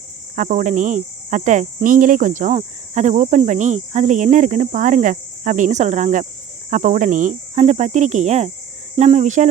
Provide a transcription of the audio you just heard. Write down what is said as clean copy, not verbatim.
அப்போ உடனே அத்தை நீங்களே கொஞ்சம் அதை ஓப்பன் பண்ணி அதில் என்ன இருக்குன்னு பாருங்க அப்படின்னு சொல்கிறாங்க. அப்போ உடனே அந்த பத்திரிக்கையை நம்ம விஷால்.